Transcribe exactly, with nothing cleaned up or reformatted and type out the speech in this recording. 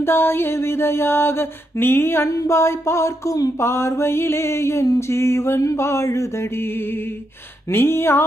தாயே விதையாக நீ அன்பாய் பார்க்கும் பார்வையிலே என் ஜீவன் வாழுதடி. நீ.